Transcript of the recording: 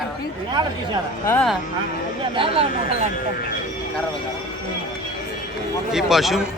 ഈ പശുവും.